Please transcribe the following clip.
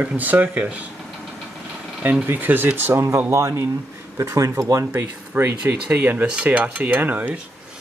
Open circuit. And because it's on the line in between the 1B3GT and the CRT anode,